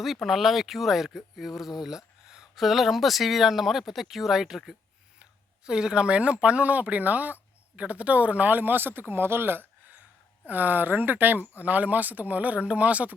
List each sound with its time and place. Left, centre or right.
0.0 s speech: centre